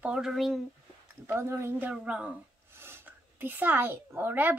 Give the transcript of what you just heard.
Bordering the wrong. Besides, whatever.